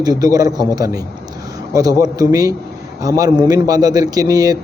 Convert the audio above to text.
যুদ্ধ করার ক্ষমতা নেই। অতঃপর তুমি আমার মুমিন বান্দাদেরকে নিয়ে।